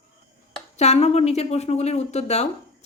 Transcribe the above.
4 নম্বর, নিচের প্রশ্নগুলির উত্তর দাও।